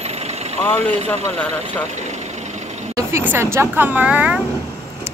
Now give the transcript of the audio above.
Always have a lot of traffic. To fix a jackhammer.